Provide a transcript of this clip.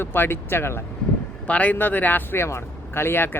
പഠിച്ച കള്ളൻ. പറയുന്നത് രാഷ്ട്രീയമാണ്, കളിയാക്കൽ.